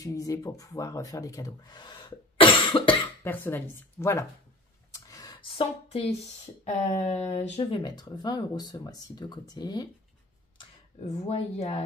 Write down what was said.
Utiliser pour pouvoir faire des cadeaux personnalisés. Voilà. Santé, je vais mettre 20 € ce mois-ci de côté. Voyage.